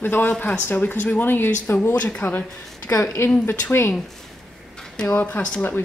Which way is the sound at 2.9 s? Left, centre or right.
Left.